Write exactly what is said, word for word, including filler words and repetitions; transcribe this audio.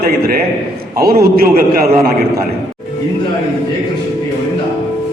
ಇದ್ರೆ ಅವನು ಉದ್ಯೋಗಕ್ಕೆ ಅರ್ಹನಾಗಿರ್ತಾನೆ. ಇಂದ್ರಾಳಿ ಜಯಕರ್ ಶೆಟ್ಟಿ ಅವರಿಂದ.